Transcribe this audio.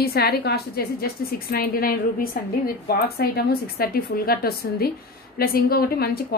ఈ శారీ కాస్ట్ వచ్చేసి just 699 rupees అండి. With box item 630 full cut వస్తుంది. ప్లస్ ఇంకొకటి మంచి.